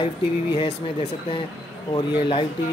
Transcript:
TV भी है इसमें, देख सकते हैं। और ये लाइव टीवी।